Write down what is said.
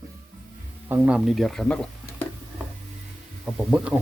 ตั้งน้ำนี่เดือดขนาดนักละ เอาปลาหมึกเข้า